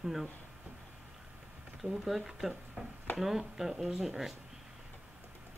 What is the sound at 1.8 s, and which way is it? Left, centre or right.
Speech, centre.